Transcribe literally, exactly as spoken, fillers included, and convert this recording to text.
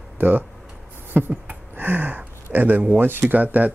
Duh. And then once you got that